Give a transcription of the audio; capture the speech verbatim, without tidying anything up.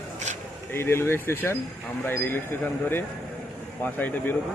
এই railway station, আমরা এই রেলওয়ে স্টেশন ধরে বাঁ সাইডে বেরোবো।